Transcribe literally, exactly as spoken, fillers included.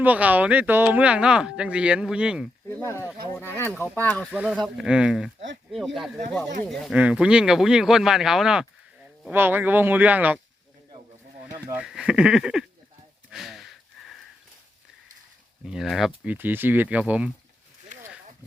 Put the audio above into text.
พวกเขานี่โตเมืองเนาะจังสิเห็นผู้หญิง ตื่นมาเขาหน้างานเขาป้าเขาสวนแล้วครับ เออ มีโอกาสจะไปพ่อผู้หญิงครับ เออผู้หญิงกับผู้หญิงคนบ้านเขาเนาะบอกกันก็บ่ฮู้เรื่องหรอก นี่แหละครับ วิถีชีวิตครับผม